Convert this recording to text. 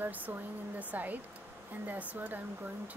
Sewing in the side, and that's what I'm going to.